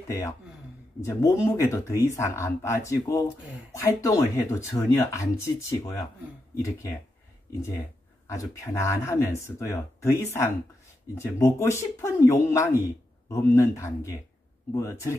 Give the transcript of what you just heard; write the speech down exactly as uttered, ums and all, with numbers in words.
돼요. 음. 이제 몸무게도 더 이상 안 빠지고 예. 활동을 해도 전혀 안 지치고요. 음. 이렇게 이제 아주 편안하면서도요. 더 이상 이제 먹고 싶은 욕망이 없는 단계. 뭐 저렇게.